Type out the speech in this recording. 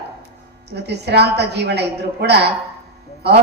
ಇವತ್ತು ವಿಶ್ರಾಂತ ಜೀವನ ಇದ್ರೂ ಕೂಡ.